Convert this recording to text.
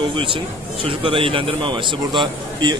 Olduğu için çocuklara eğlendirme amaçlı burada bir